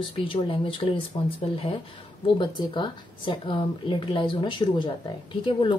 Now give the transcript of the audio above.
Speech और language के लिए रिस्पॉन्सिबल है वो बच्चे का लेटरलाइज होना शुरू हो जाता है, ठीक है। वो।